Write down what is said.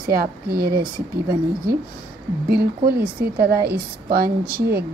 से आपकी ये रेसिपी बनेगी। बिल्कुल इसी तरह स्पंजी।